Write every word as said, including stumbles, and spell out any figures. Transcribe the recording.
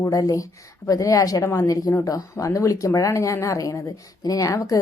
കൂടല്ലേ. അപ്പോൾ ഇതിന് രാജേട്ടൻ വന്നിരിക്കുന്നു കേട്ടോ. വന്ന് വിളിക്കുമ്പോഴാണ് ഞാൻ അറിയണത്. പിന്നെ ഞാൻ.